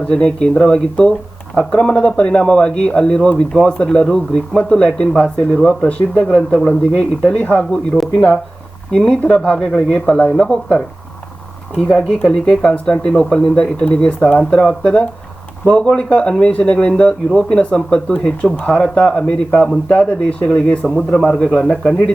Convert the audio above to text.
ವಿಸರ್ಜನೆಯ ಕೇಂದ್ರವಾಗಿತ್ತು. ಆಕ್ರಮಣದ ಪರಿಣಾಮವಾಗಿ ಅಲ್ಲಿರುವ ವಿದ್ವಾಂಸರೆಲ್ಲರೂ ಗ್ರೀಕ್ ಮತ್ತು ಲ್ಯಾಟಿನ್ ಭಾಷೆಯಲ್ಲಿರುವ ಪ್ರಸಿದ್ಧ ಗ್ರಂಥಗಳೊಂದಿಗೆ ಇಟಲಿ ಹಾಗೂ ಯುರೋಪಿನ ಇನ್ನಿತರ ಭಾಗಗಳಿಗೆ ಪಲಾಯನ ಹೋಗ್ತಾರೆ. ಹೀಗಾಗಿ ಕಲಿಕೆ ಕಾನ್ಸ್ಟಾಂಟಿನೋಪಲ್ನಿಂದ ಇಟಲಿಗೆ ಸ್ಥಳಾಂತರವಾಗ್ತದೆ. ಭೌಗೋಳಿಕ ಅನ್ವೇಷಣೆಗಳಿಂದ ಯುರೋಪಿನ ಸಂಪತ್ತು ಹೆಚ್ಚು ಭಾರತ, ಅಮೆರಿಕ ಮುಂತಾದ ದೇಶಗಳಿಗೆ ಸಮುದ್ರ ಮಾರ್ಗಗಳನ್ನು ಕಂಡುಹಿಡಿತಾರೆ.